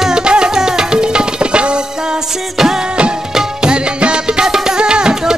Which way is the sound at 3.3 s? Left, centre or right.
Right.